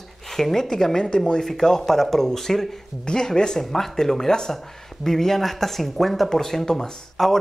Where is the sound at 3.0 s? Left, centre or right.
Left.